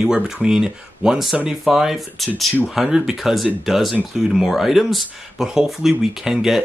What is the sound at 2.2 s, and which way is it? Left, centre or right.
Speech, centre.